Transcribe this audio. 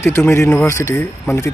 Titumir university মানে।